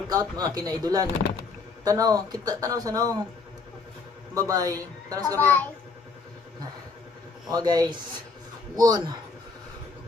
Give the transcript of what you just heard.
Workout, mga kinaidulan. Tanaw, kita tanaw sa naong. Bye-bye. Tanaw sa camera. Bye-bye. Oh guys. One.